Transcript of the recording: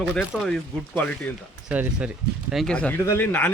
ಗೊತ್ತಾಯ್ತು is good quality ಅಂತ. ಸರಿ ಸರಿ, thank you sir. ಗಿಡದಲ್ಲಿ ನಾನೇ.